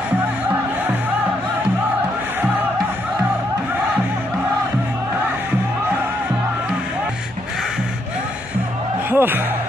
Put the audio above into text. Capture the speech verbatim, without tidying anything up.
Oh.